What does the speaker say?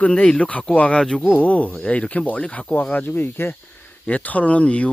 끝내 일로 갖고 와가지고, 예, 이렇게 멀리 갖고 와가지고 이렇게, 예, 털어놓은 이유.